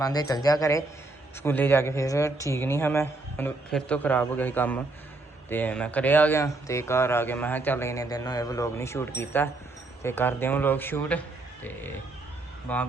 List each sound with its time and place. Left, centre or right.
0.0 s speech: centre